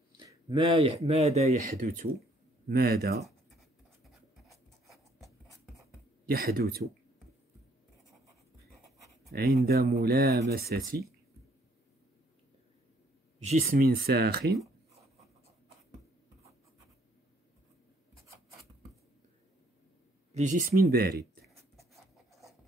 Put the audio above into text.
ماذا يحدث عند ملامسة جسم ساخن لجسم بارد؟